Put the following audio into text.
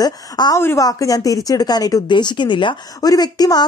ആ ഒരു വാക്ക് ഞാൻ തിരിച്ചെടുക്കാനായിട്ട് ഉദ്ദേശിക്കുന്നില്ല. ഒരു വ്യക്തി.